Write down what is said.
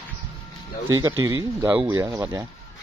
Di Kediri, jauh ya tepatnya.